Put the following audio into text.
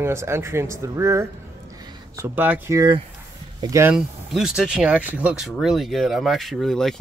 Us entry into the rear. So back here, again, blue stitching actually looks really good. I'm actually really liking